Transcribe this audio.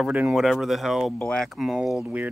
Covered in whatever the hell black mold weird.